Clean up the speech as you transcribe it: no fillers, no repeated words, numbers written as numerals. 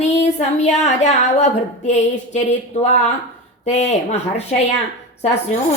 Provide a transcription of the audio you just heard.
സംയാജാവഭൃത്യൈശ്ചരിത്വാ തേ മഹർഷയ. സസ്നോ.